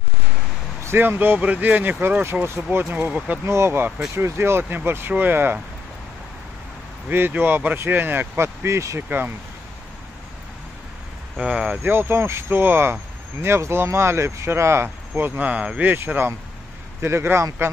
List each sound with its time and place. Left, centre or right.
0.8 s speech: right
2.8 s speech: right
3.4 s speech: right
7.1 s speech: right
8.6 s speech: right
11.3 s speech: centre
11.8 s speech: right
13.6 s speech: right
15.3 s speech: right
15.8 s speech: right
17.0 s speech: right